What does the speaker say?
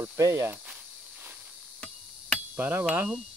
Golpea para abajo.